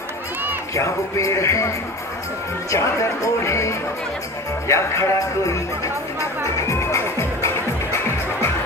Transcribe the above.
क्या वो पेड़ है चादर ओढ़े या खड़ा कोई।